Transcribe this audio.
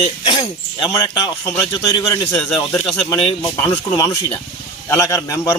এমন একটা সাম্রাজ্য তৈরি করে নিছে যে ওদের কাছে মানে মানুষ কোনো মানুষই না। এলাকার মেম্বার।